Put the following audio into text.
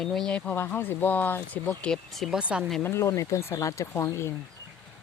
หน่วยใหญ่เพราะว่าเฮาสิบ่เก็บสิบ่สั่นให้มันหล่นให้เพิ่นสลัดเจ้าของเอง